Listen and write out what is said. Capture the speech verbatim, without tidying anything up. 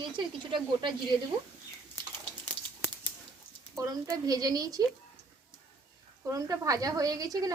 দিয়েছি, কিছুটা গোটা জিরে দেবো। ফোড়নটা ভেজে নিয়েছি, ফোড়নটা ভাজা হয়ে গেছে। এখানে।